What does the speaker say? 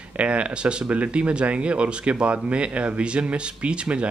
Accessibility में जाएंगे और उसके बाद में विजन में स्पीच में जाएंगे।